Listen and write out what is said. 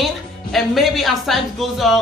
And maybe as time goes on,